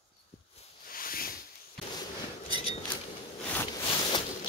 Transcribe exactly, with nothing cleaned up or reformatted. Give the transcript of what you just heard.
(no speech)